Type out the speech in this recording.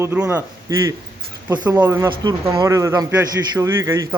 дрона і посилали на штурм, там говорили там 5-6 чоловік, а їх там.